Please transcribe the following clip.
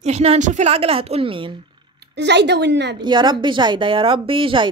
إحنا هنشوف العجلة هتقول مين. جايدة والنبي. يا رب جايده، يا رب جايده.